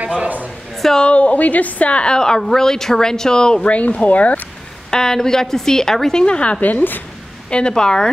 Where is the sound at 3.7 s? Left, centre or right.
Left.